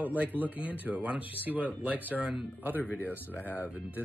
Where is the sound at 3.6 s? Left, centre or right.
Right.